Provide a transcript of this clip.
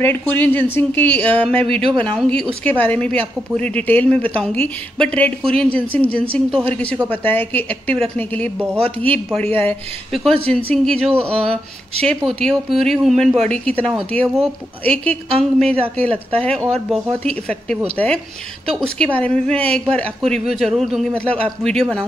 Red Korean ginseng की मैं video बनाऊंगी, उसके बारे में भी आपको पूरी डिटेल में बताऊंगी। But red Korean ginseng तो हर किसी को पता है कि एक्टिव रखने के लिए बहुत ही बढ़िया है, because ginseng की जो शेप होती है वो पूरी ह्यूमन बॉडी की तरह होती है, वो एक एक अंग में जाके लगता है और बहुत ही इफेक्टिव होता है। तो उसके बारे में भी मैं एक बार आपको रिव्यू ज़रूर दूंगी, मतलब आप वीडियो बनाऊँगी।